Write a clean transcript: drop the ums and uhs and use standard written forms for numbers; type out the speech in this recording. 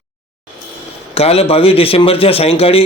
काल 22 डिसेंबरच्या सायंकाळी.